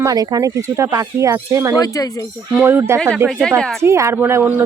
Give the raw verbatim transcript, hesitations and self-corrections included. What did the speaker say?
আর এখানে কিছুটা পাখি আছে, মানে ময়ূর দেখা দেখতে পাচ্ছি, আর মনে হয় অন্য।